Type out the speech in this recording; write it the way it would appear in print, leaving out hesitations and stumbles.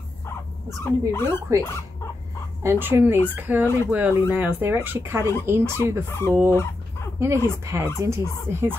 It's going to be real quick and trim these curly whirly nails. They're actually cutting into the floor, into his pads, into his